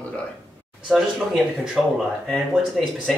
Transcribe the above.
The day. So I was just looking at the control light, and what do these percentages